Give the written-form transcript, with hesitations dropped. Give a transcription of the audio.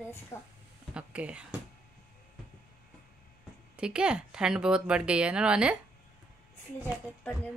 इसका। ओके ठीक है, ठंड बहुत बढ़ गई है ना रोनिल, इसलिए जैकेट पहनने।